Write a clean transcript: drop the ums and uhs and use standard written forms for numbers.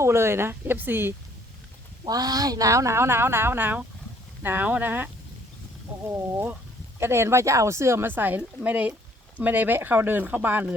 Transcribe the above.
เลยนะ FC ว้ายหนาวหนาวหนาวหนาวหนาว หนาวนะฮะ โอ้โห กระเด็นว่าจะเอาเสื้อมาใส่ไม่ได้แวะเข้าเดินเข้าบ้านเลย